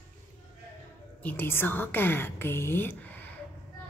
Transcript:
Nhìn thấy rõ cả cái.